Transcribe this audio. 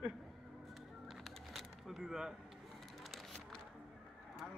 We'll do that.